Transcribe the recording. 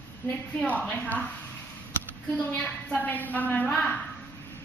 นึก feel ออกไหมคะ คือตรงเนี้ยจะเป็นประมาณว่า